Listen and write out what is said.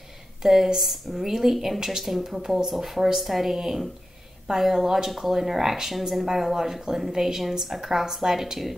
This really interesting proposal for studying biological interactions and biological invasions across latitude.